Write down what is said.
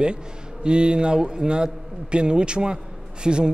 bem. E na penúltima fiz um